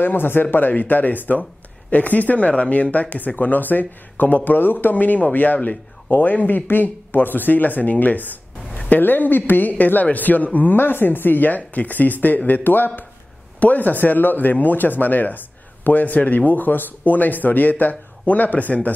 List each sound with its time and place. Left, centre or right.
0.0 s speech: left
4.8 s speech: left
8.7 s a sound: left
9.0 s speech: left
10.8 s speech: left
13.6 s speech: left